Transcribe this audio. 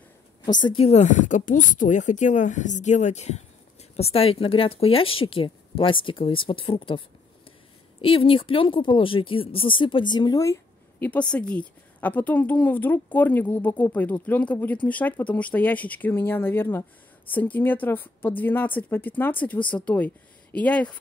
Посадила капусту. Я хотела поставить на грядку ящики пластиковые из-под фруктов. И в них пленку положить, и засыпать землей, и посадить. А потом думаю, вдруг корни глубоко пойдут. Пленка будет мешать, потому что ящички у меня, наверное, сантиметров по 12, по 15 высотой. И я их